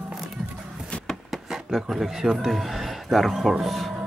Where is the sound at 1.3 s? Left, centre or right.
Centre.